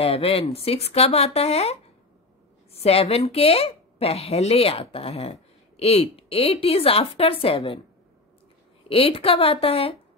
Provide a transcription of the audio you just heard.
7. 6 कब आता है? 7 के पहले आता है। 8, 8 is after 7. 8 कब आता है?